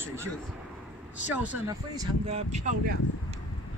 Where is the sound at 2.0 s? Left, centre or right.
Centre.